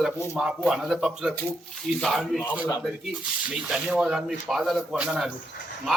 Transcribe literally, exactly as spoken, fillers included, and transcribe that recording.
మాకు అనాథ పక్షులకు ఈ సహాయం చేసిన వాళ్ళందరికీ మీ ధన్యవాదాలు, మీ పాదాలకు వందనాలు. మా.